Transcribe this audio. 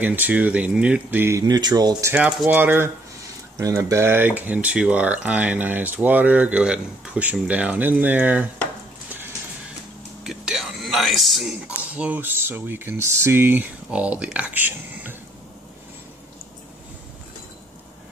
Into the neutral tap water, and then a bag into our ionized water. Go ahead and push them down in there. Get down nice and close so we can see all the action.